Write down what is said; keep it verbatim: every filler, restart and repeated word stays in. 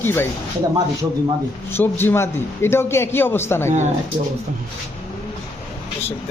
কি ভাই? এটা মাদি, সবজি মাদি। সবজি মাদি, এটাও কি একই অবস্থা নাকি? হ্যাঁ, একই অবস্থা। দর্শক।